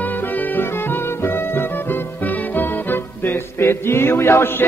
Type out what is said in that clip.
Despediu e ao